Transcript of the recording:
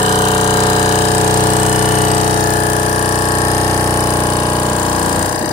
(no speech)